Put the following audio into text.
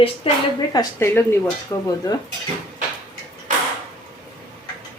ಎಷ್ಟು ತೆಳ್ಳಗೆ ಬೇಕು ಅಷ್ಟು ತೆಳ್ಳಗೆ ನೀವು ಒತ್ಕೋಬೋದು.